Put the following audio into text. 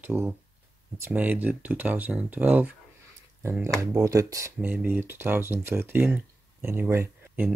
Tool. It's made in 2012 and I bought it maybe 2013. Anyway, in